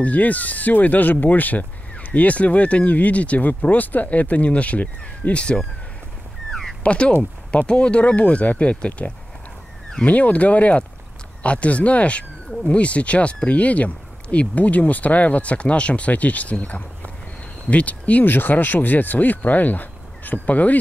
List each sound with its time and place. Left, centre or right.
0.0 s speech: left
6.5 s a sound: centre
6.8 s speech: left